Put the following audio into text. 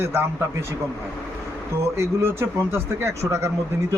দামটা বেশি কম হয়। তো এগুলো হচ্ছে 50 থেকে 100 টাকার মধ্যে নিতে।